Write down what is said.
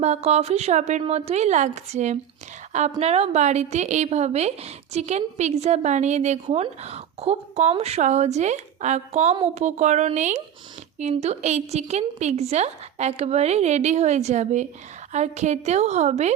বা কফি শপের মতোই লাগছে। আপনারাও বাড়িতে এইভাবে চিকেন পিৎজা বানিয়ে দেখুন, খুব কম সহজে আর কম উপকরণেই কিন্তু এই চিকেন পিৎজা একেবারে রেডি হয়ে যাবে আর খেতেও হবে।